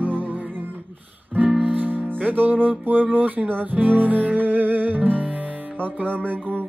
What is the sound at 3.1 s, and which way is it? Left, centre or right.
Speech, right.